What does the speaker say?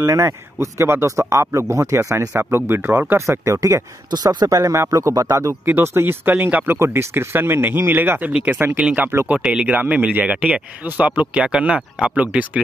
लेना है। उसके बाद दोस्तों आप लोग बहुत ही आसानी से आप लोग विड्रॉल कर सकते हो, ठीक है। तो सबसे पहले मैं आप लोग को बता दूं कि दोस्तों इसका लिंक आप लोग को डिस्क्रिप्शन में नहीं मिलेगा, एप्लीकेशन की लिंक आप लोग को टेलीग्राम में मिल जाएगा, ठीक है। दोस्तों आप लोग क्या करना, आप लोग डिस्क्रिप्शन